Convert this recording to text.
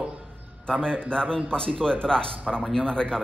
Dame un pasito detrás para mañana recargar.